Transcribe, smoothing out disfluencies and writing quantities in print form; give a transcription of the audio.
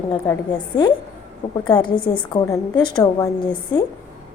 కడిగేసి ఇప్పుడు కర్రీ చేసుకోవడానికి స్టవ్ ఆన్ చేసి.